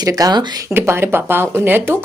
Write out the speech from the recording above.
இருக்கான். இங்க பாரு பாப்பா, உன்னை தூக்க